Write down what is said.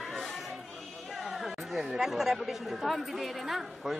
पहले तो रेपुटेशन तो हम भी दे रहे ना। कोई।